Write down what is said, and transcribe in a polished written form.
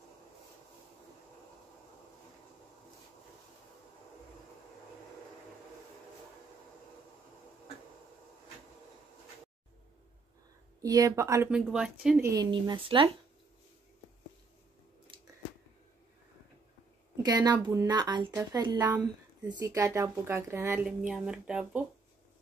የበዓል ምግባችን ይሄን ይመስላል። ገና ቡና አልተፈላም። እዚህ ጋር ዳቦ ጋግረናል፣ የሚያምር ዳቦ።